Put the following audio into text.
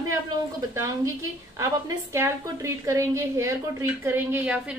मैं आप लोगों को बताऊंगी कि आप अपने स्कैल्प को ट्रीट करेंगे, हेयर को ट्रीट करेंगे या फिर